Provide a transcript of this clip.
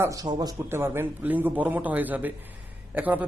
সহবাস করতে পারবেন, লিঙ্গ বড় মোটা হয়ে যাবে। এখন আপনার।